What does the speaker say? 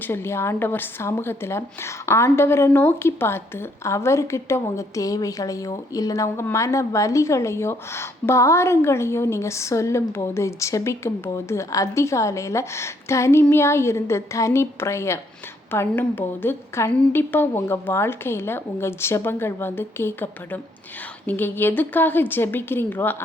சொல்லி ஆண்டவர் சமூகத்தில் ஆண்டவரை நோக்கி பார்த்து அவர்கிட்ட உங்கள் தேவைகளையோ இல்லைன்னா உங்கள் மன வலிகளையோ பாரங்களையோ நீங்கள் சொல்லும்போது, ஜெபிக்கும்போது, அதிகாலையில் தனிமையாக இருந்து தனி ப்ரேயர் பண்ணும்போது கண்டிப்பாக உங்கள் வாழ்க்கையில் உங்கள் ஜெபங்கள் வந்து கேட்கப்படும். நீங்கள் எதுக்காக ஜெபிக்கிறீங்களோ.